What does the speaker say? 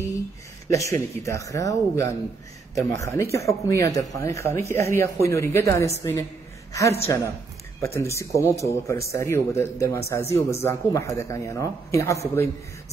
لە شوێنێکی داخراو یان دەرمانخانێکی حکومی یان دەرمانخانێکی ئەهلیە خۆی نۆرینگە دانێ سبەینێ، هەرچەنە بە تەندروستی کۆمەڵتەوە، بە پەرستاریەوە، بە دەرمانسازیەوە، بە زانکۆ و مەحەدەکانیانەوە، هین عەفو بڵێین.